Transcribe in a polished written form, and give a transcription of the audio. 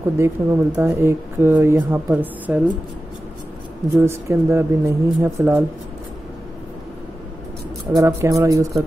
आपको देखने को मिलता है एक यहाँ पर सेल जो इसके अंदर अभी नहीं है फ़िलहाल। अगर आप कैमरा यूज़ करते।